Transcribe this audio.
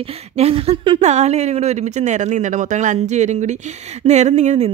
ഞങ്ങൾ നാലുപേരും കൂടി ഒരുമിച്ച് നിരന്ന് നിന്നിട്ട് മൊത്തം ഞങ്ങൾ 5 പേരും കൂടി നിരന്നിങ്ങനെ നിന്ന്.